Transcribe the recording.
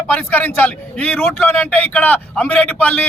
పరిష్కరించాలి. ఈ రూట్లోనంటే ఇక్కడ అమ్మిరెడ్డిపల్లి,